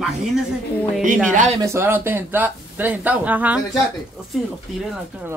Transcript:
Imagínese. Y mira, me sobraron 3 centavos. Ajá. ¿Se le echaste? Sí, los tiré en la